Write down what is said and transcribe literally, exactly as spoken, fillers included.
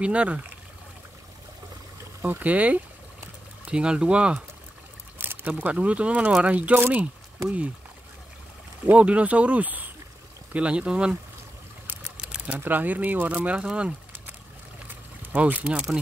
Spinner. Oke. Tinggal dua. Kita buka dulu teman-teman, warna hijau nih. Wih. Wow, dinosaurus. Oke, lanjut teman-teman. Yang terakhir nih warna merah teman-teman. Wow, isinya apa nih?